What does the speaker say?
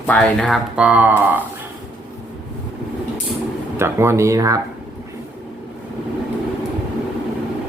ไปนะครับก็ จากงวดนี้นะครับ